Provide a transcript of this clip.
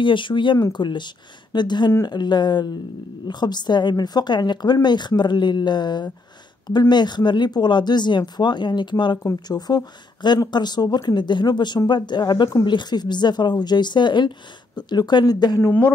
شوية من كلش. ندهن الخبز تاعي من الفوق، يعني قبل ما يخمر لي pour la deuxième fois، يعني كما راكم تشوفوا غير نقرصو برك ندهنو باش من بعد عبالكم بلي خفيف بزاف راهو جاي سائل، لو كان ندهنو مر.